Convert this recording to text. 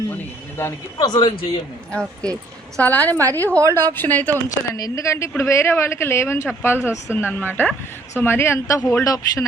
దానికి ప్రెషర్ ఏం చెయ్యము. ఓకే, సో అలానే మరీ హోల్డ్ ఆప్షన్ అయితే ఉంచరండి, ఎందుకంటే ఇప్పుడు వేరే వాళ్ళకి లేవని చెప్పాల్సి వస్తుంది అనమాట. సో మరీ అంత హోల్డ్ ఆప్షన్.